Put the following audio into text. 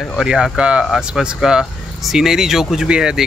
और यहाँ का आसपास का सीनरी जो कुछ भी है।